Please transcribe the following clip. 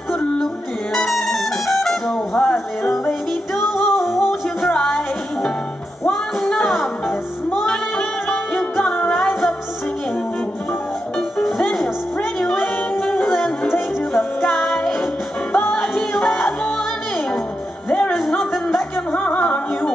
Good looking. So hard, little baby, don't you cry. One of this morning, you're gonna rise up singing. Then you'll spread your wings and take to the sky. But till that morning, there is nothing that can harm you.